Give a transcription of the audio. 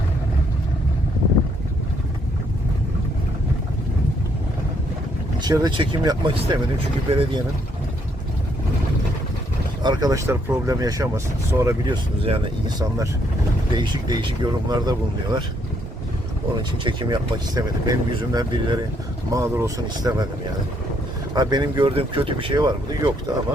İçeride çekim yapmak istemedim çünkü belediyenin arkadaşlar problem yaşamasın. Sonra biliyorsunuz yani insanlar değişik değişik yorumlarda bulunuyorlar. Onun için çekim yapmak istemedim. Benim yüzümden birileri mağdur olsun istemedim yani. Ha benim gördüğüm kötü bir şey var mıydı? Yoktu ama.